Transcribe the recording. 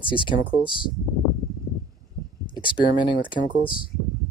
These chemicals? Experimenting with chemicals?